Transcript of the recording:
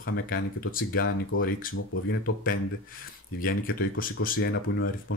Είχαμε κάνει και το τσιγκάνικο ρίξιμο που έβγαινε το 5, βγαίνει και το 2021 που είναι ο αριθμός.